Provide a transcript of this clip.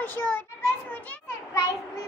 खुश हो। बस मुझे सरप्राइज भी।